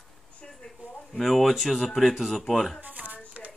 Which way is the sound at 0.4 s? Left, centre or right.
Left.